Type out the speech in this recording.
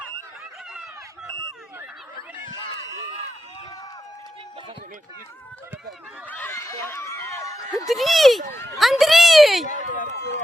Андрій! Андрій!